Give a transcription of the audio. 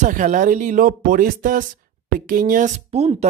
A jalar el hilo por estas pequeñas puntas.